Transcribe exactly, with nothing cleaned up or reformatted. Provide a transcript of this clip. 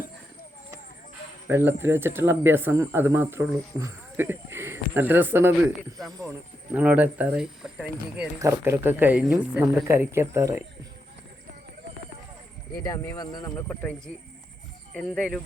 വെള്ളത്തിൽ വെച്ചിട്ടുള്ള അഭ്യാസം അത് മാത്രമേ ഉള്ളൂ. നല്ല രസമാണത്. നമ്മളവിടെ എത്താറായി. കറക്കലൊക്കെ കഴിഞ്ഞു, നമ്മൾ കരയ്ക്ക് എത്താറായി. ഈ ഡാമിൽ വന്ന് നമ്മൾ കൊട്ടവഞ്ചി എന്തായാലും.